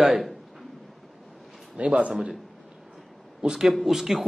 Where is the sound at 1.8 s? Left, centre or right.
Right.